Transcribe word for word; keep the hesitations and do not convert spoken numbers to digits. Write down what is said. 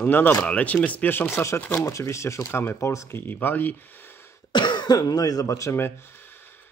No dobra, lecimy z pierwszą saszetką. Oczywiście szukamy Polski i Walii. No i zobaczymy.